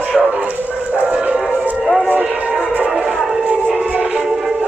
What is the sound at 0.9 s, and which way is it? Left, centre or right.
Music, right.